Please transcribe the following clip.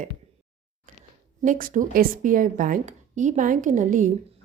Next SBI bank. ಈ ಬ್ಯಾಂಕಿನಲ್ಲಿ.